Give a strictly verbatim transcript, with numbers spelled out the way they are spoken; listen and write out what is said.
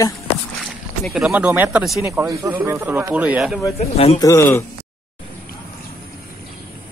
Ini kedalaman dua meter di sini, kalau itu dua puluh ya. Mantul.